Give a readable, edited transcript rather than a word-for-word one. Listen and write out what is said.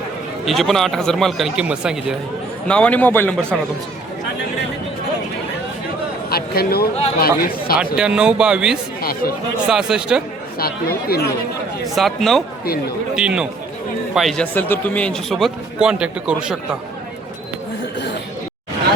हिची पण 8,000 मालकाने किंमत सांगितली आहे. नाव आणि मोबाईल नंबर सांगा तुमचा. 9822 9822 66. 66. 7939. 79 39. 39. पाहिजे असेल तर तुम्ही यांच्यासोबत कॉन्टॅक्ट करू शकता.